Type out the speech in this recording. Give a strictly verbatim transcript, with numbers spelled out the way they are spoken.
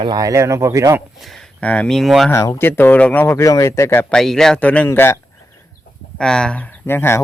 หลายแล้วเนาะพ่อพี่น้อง อ่ามีงัวหาหกเจ็ดตัวดอกเนาะพ่อพี่น้องเอ้ยแต่ก็ไปอีกแล้วตัวหนึงก็ อ่ายังหา